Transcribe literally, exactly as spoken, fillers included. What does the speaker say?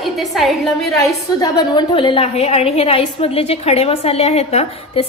इथे साईडला मी राईस सुद्धा बनवून ठेवलेला आहे आणि हे राईस मधले जे खडे मसाले आहेत ना ते.